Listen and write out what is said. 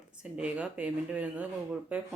Send ചെയ്യുക. Payment വരുന്നത് Google പേ.